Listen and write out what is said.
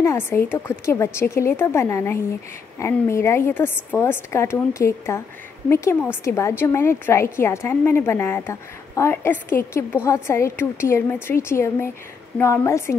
ना सही तो खुद के बच्चे के लिए तो बनाना ही है। एंड मेरा ये तो first cartoon cake था मिकी माउस के बाद जो मैंने ट्राई किया था एंड मैंने बनाया था। और इस केक के बहुत सारे 2 टीयर में, 3 टीयर में, नॉर्मल।